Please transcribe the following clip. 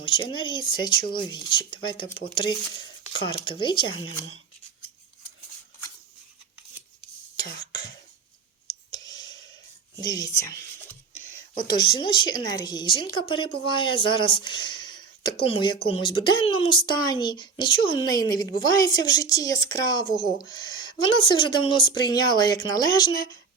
Жіночі енергії, це чоловічі. Давайте по три карти витягнемо. Так. Дивіться. Отож, жіночі енергії. Жінка перебуває зараз в такому якомусь буденному стані, нічого в неї не відбувається в житті яскравого. Вона це вже давно сприйняла як належне.